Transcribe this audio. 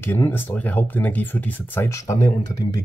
Beginn ist eure Hauptenergie für diese Zeitspanne unter dem